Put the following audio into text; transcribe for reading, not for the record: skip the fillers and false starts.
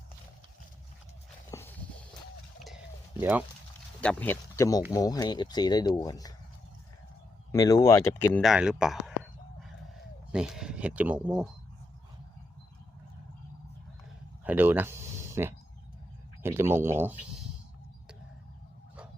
เดี๋ยว จับเห็ดจมูกหมูให้ FC ได้ดูกัน ไม่รู้ว่าจะกินได้หรือเปล่า นี่เห็ดจมูกหมู ให้ดูนะเนี่ย เห็ดจมูกหมู